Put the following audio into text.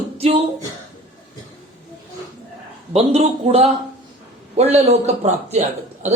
ಮೃತ್ಯು ಬಂದರೂ ಕೂಡ ಒಳ್ಳೆ ಲೋಕ ಪ್ರಾಪ್ತಿ ಆಗುತ್ತೆ.